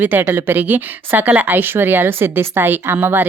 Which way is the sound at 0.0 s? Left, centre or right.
Right.